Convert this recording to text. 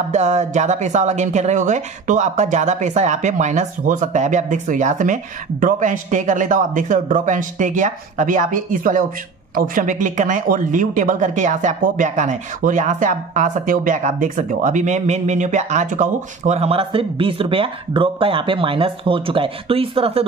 आप ज़्यादा पैसा वाला गेम खेल रहे होगे तो आपका ज़्यादा पैसा यहाँ पे माइनस हो सकता है। अभी आप देख सकते हो यहाँ से मैं drop and stay कर लेता हूँ। आप देख सकते हो drop and stay किया। अभी आप इस वाले ऑप्शन पे क्लिक करना है और लीव टेबल करके यहाँ से आपको बैक आना है और यहाँ से आप आ सकते हो बैक। आप देख सकते हो अभी मैं मेन मेन्यू पे आ चुका हूँ और हमारा सिर्फ 20 रुपया ड्रॉप का यहाँ पे माइनस हो चुका है। तो इस तरह से।